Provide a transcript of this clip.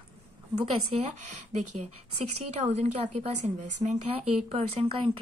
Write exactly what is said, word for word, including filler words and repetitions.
वो कैसे है देखिए, सिक्सटी थाउजेंड के आपके पास इन्वेस्टमेंट है, एट परसेंट का।